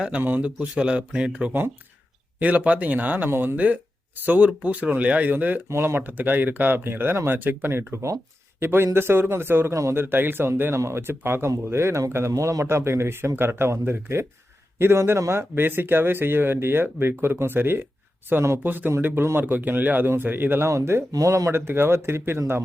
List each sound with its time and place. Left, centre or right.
0.2 s speech: right
5.6 s speech: right
20.7 s speech: right
21.1 s speech: right
21.5 s speech: right